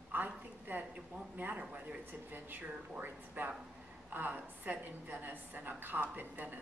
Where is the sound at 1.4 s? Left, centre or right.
Right.